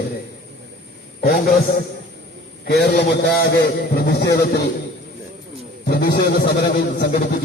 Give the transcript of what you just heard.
കോൺഗ്രസ് കേരളമൊട്ടാകെ പ്രതിഷേധ സമരങ്ങൾ സംഘടിപ്പിക്കും.